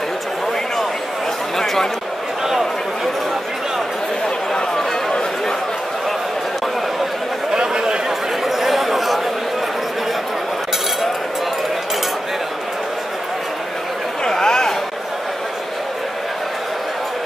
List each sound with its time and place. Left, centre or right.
1.6 s chatter: centre
7.5 s chatter: right
8.5 s chatter: centre
14.3 s a sound: left